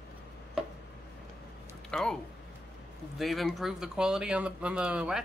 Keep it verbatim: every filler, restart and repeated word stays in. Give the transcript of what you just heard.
Oh, they've improved the quality on the on the wax.